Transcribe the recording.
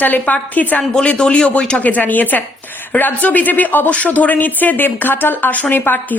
ঘাটালে প্রার্থী চান বলে দলীয় বৈঠকে জানিয়েছেন। রাজ্য বিজেপি অবশ্য ধরে নিচ্ছে দেব ঘাটাল আসনে প্রার্থী।